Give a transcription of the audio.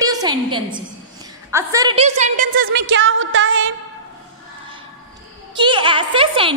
Sentences. Assertive sentences में क्या होता है कि ऐसे